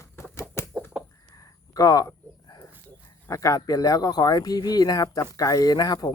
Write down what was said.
ก็ อากาศเปลี่ยนแล้วก็ขอให้พี่ๆนะครับ จับไก่นะครับผม